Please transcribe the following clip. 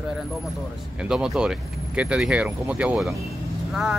Pero eran dos motores. En dos motores. ¿Qué te dijeron? ¿Cómo te abordan? Nada,